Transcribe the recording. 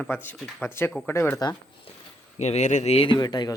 పత్తి చెక్క ఒక్కటే పెడతా, ఇక వేరేది ఏది పెట్టా. ఇక.